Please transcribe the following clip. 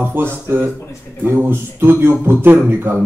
E un studiu puternic al